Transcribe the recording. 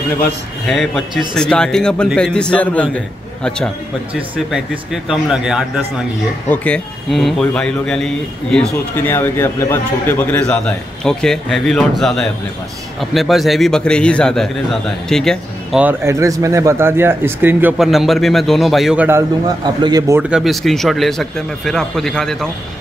अपने पास है 25 से स्टार्टिंग अपन 35,000 बोलते हैं। अच्छा, 25 से 35 के कम नंग है, 8-10 नंग ही है। ओके। तो कोई भाई लोग यानी ये सोच के नहीं आवे कि अपने पास छोटे बकरे ज़्यादा है। Okay, heavy lot ज़्यादा है अपने पास। अपने पास हैवी बकरे ही ज़्यादा है, बकरे ज़्यादा है। ठीक है। और एड्रेस मैंने बता दिया, स्क्रीन के ऊपर नंबर भी मैं दोनों भाइयों का डाल दूंगा, आप लोग ये बोर्ड का भी स्क्रीनशॉट ले सकते हैं। मैं फिर आपको दिखा देता हूँ।